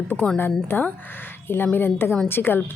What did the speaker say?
కలుపుకోండి అంతా. ఇలా మీరు ఎంతగా మంచిగా.